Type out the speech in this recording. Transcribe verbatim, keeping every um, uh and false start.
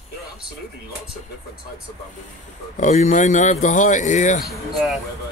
There are absolutely lots of different types of bamboo you can purchase. Oh, you may not have the height here. No.